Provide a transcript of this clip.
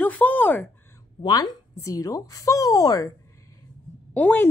4. 104.